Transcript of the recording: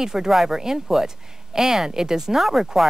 For driver input, and it does not require